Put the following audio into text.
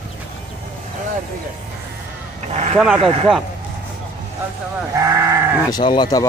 كم أعطيت كم؟ ما شاء الله تبارك.